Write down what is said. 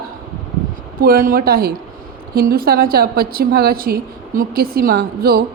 पुळणवट आहे. हिंदुस्थानाच्या पश्चिम भागाची मुख्य सीमा जो.